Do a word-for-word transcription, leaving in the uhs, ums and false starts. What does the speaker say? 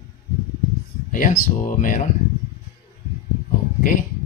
Ayan, so meron. Okay.